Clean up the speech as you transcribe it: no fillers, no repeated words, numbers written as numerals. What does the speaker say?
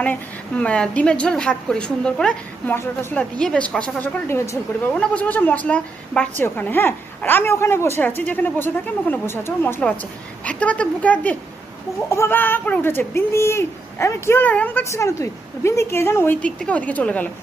মানে ডিমের ঝোল ভাত করি সুন্দর করে মশলা টশলা দিয়ে বেশ কষা কষা করে ডিমের ঝোল করি। ওনা বসে বসে মশলা বাটছে ওখানে, হ্যাঁ, আর আমি ওখানে বসে আছি, যেখানে বসে থাকি আমি ওখানে বসে আছি, ও মশলা বাটছে, ভাবতে ভাবতে বুকে হাত দিয়ে ও ও বাবা করে উঠেছে। বিন্দি, আমি কী হলো, এরকম করছিস কেন তুই? বিন্দি কে যেন ওই দিক থেকে ওইদিকে চলে গেল।